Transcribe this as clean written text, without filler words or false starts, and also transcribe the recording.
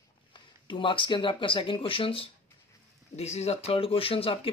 2 marks के अंदर आपका second question, this is the third question आपके।